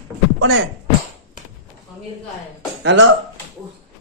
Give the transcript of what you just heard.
One. Halo.